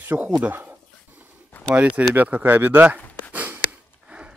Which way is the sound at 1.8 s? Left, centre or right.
Right.